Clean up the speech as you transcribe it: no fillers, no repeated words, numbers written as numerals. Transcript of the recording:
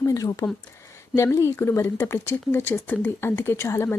రూపం నెమలి ఈకను మరింత ప్రత్యేకంగా చేస్తుంది. అందుకే చాలా మంది.